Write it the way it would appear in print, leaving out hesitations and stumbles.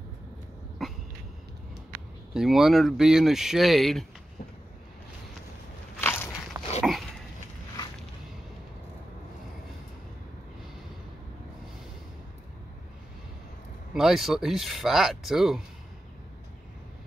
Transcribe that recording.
He wanted to be in the shade. Nice, he's fat too.